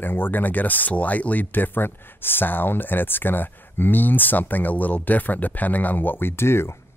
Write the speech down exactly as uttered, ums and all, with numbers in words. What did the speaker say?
And we're gonna get a slightly different sound, and it's gonna mean something a little different depending on what we do.